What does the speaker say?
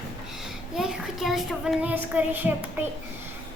Я хотіла, щоб вони скоріше.